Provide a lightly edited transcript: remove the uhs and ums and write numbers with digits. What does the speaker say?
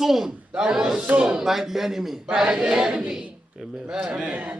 Sown That was sown by the enemy. By the enemy. Amen. Amen.